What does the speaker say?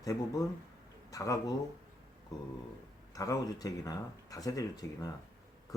대부분 다가구 주택이나 다세대 주택이나.